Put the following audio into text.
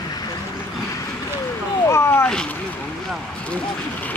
Ai.